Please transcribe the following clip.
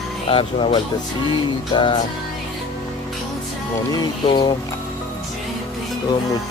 A darse una vueltecita. Bonito. Todo muy